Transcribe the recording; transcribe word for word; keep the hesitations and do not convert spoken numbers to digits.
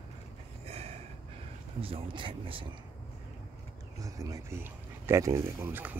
There's the whole tent missing. Looks like there might be. That thing is like almost clean.